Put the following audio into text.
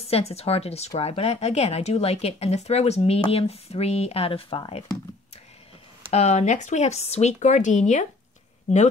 Sense it's hard to describe, but again, I do like it. And the throw was medium, 3 out of 5. Next we have Sweet Gardenia. No.